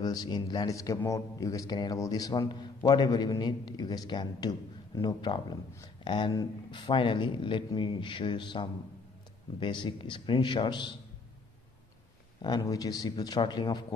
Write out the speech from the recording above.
In landscape mode, you guys can enable this one. Whatever you need, you guys can do, no problem. And finally, let me show you some basic screenshots, and which is CPU throttling, of course.